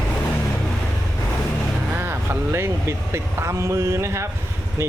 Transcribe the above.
คันเร่งบิดติดตามมือนะครับ นี่